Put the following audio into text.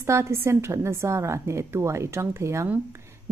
Krista thisen thatna zarah hnehtu ah i tang thei ang.